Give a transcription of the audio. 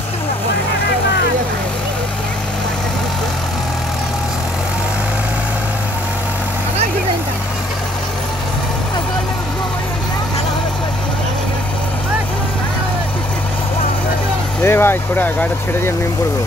এ ভাই ছোড়া গাড়িটা ছেড়ে দিয়ে নেমে পড়বে।